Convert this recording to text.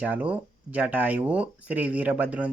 చాలు జటాయువు శ్రీ వీరభద్రుని.